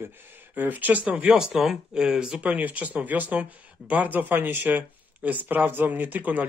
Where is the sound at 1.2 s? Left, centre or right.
Centre.